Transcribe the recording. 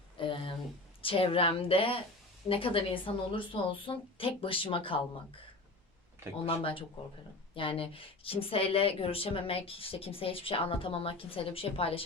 Çevremde ne kadar insan olursa olsun tek başıma kalmak. Tek Ondan ben çok korkarım. Yani kimseyle görüşememek, işte kimseye hiçbir şey anlatamamak, kimseyle bir şey paylaşamamak.